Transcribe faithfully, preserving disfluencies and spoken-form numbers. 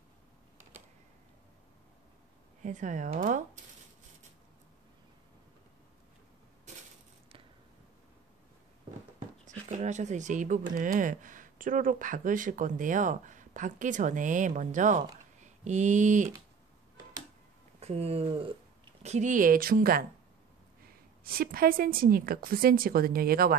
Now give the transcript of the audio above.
해서요. 체크를 하셔서 이제 이 부분을 쭈루룩 박으실 건데요. 박기 전에 먼저 이 그 길이의 중간 십팔 센티미터니까 구 센티미터거든요. 얘가